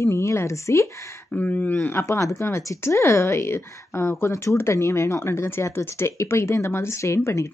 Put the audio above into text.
நீள அரிசி. அப்போ அதுக்கும் வச்சுட்டு கொஞ்சம் சூடு தண்ணியும் வேணும், ரெண்டுக்கும் சேர்த்து வச்சுட்டு இப்போ இதை இந்த மாதிரி ஸ்ட்ரெயின் பண்ணிக்கிட்டு.